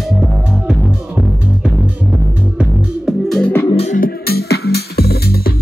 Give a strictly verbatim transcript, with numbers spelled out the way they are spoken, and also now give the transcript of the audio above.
(no speech)